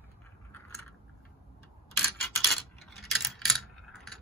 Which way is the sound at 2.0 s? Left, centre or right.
Centre.